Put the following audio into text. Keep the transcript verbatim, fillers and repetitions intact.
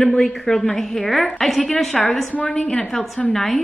Randomly curled my hair. I'd taken a shower this morning and it felt so nice.